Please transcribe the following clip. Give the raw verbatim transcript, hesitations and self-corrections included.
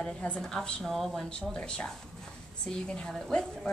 It has an optional one shoulder strap, so you can have it with or